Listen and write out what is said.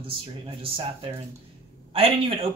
The street, and I just sat there, and I hadn't even opened.